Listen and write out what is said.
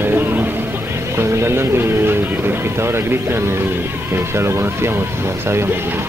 Con el cantante que está ahora, Cristian, que ya lo conocíamos, ya sabíamos que